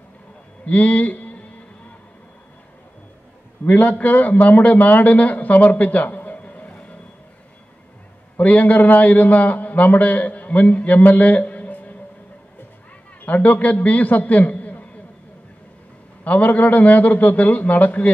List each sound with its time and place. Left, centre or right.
0.7 s a man's voice: left
3.6 s a man's voice: left
8.4 s a man's voice: left
13.2 s a man's voice: left
16.3 s a man's voice: left